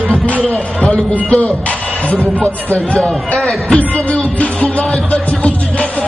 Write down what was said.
Дублира, а любовта за глупаците е тя. Писа ми от всичко, най-вече от играта.